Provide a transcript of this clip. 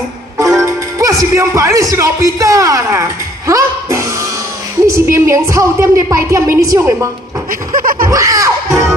我是明白你是路边摊啦。哈？你是明明臭点咧摆点的那种的吗？